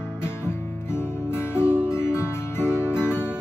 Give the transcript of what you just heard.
(no speech)